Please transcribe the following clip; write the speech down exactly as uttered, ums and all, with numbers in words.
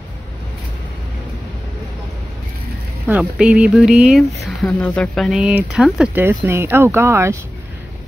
Little baby booties. And those are funny. Tons of Disney. Oh gosh.